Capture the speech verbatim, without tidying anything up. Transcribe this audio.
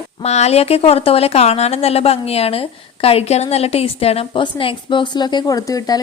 മാലയൊക്കെ കോർത്ത പോലെ കാണാനും നല്ല ഭംഗിയാണ്, കഴിക്കാനും നല്ല ടേസ്റ്റാണ്. അപ്പോൾ സ്നാക്സ് ബോക്സിലൊക്കെ കൊടുത്തു വിട്ടാൽ.